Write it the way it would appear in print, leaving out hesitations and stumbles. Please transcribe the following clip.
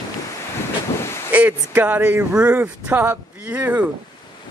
It's got a rooftop view.